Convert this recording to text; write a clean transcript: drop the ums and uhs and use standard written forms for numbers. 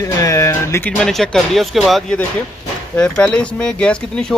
Leakage मैंने check कर लिया। उसके बाद ये देखें, पहले इसमें गैस कितनी शो।